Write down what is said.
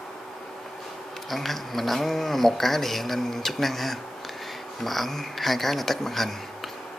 Mình ấn một cái là hiện lên chức năng ha, mà ấn hai cái là tắt màn hình.